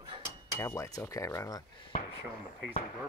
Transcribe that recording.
Cab lights, okay, right on. Show them the Paisley door.